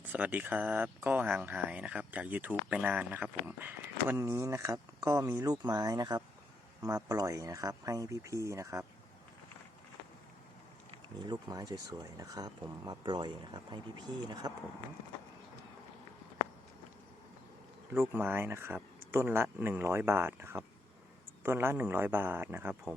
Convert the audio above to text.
สวัสดีครับ ก็ห่างหายนะครับจาก YouTube ไปนานนะครับผม วันนี้นะครับก็มีลูกไม้นะครับ มาปล่อยนะครับให้พี่ๆนะครับ มีลูกไม้สวยๆนะครับ ผมมาปล่อยนะครับให้พี่ๆนะครับผม ลูกไม้นะครับ ต้นละ 100 บาทนะครับ ต้นละ 100 บาทนะครับผม